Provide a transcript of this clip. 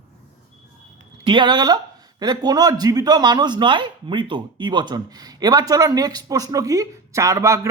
Clear হয়ে গেল? তাহলে কোনো জীবিত মানুষ নয়, মৃত, ই বচন। এবার চলো নেক্সট প্রশ্ন কি, চার্বাকরা।